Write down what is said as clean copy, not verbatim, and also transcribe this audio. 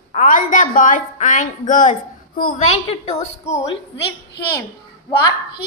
All the boys and girls who went to school with him. What he